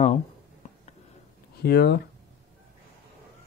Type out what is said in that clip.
Now here.